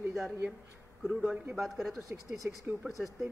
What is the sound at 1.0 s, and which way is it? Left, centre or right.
A man's voice, centre.